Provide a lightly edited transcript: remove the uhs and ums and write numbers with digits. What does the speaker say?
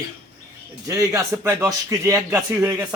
যেই গাছে প্রায় 10 কেজি এক গাছই হয়ে গেছে।